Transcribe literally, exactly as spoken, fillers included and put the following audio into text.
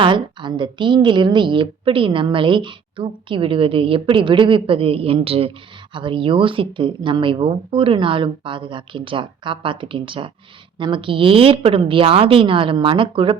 அந்த தீங்கிலிருந்து எப்படி நம்மளை தூக்கி விடுவது, எப்படி விடுவிப்பது என்று அவர் யோசித்து நம்மை ஒவ்வொரு நாளும் பாதுகாக்கின்றார், காப்பாற்றுகின்றார். நமக்கு ஏற்படும் வியாதியினாலும் மனக்குழப்ப.